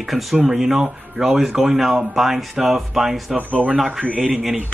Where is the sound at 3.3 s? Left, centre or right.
Right.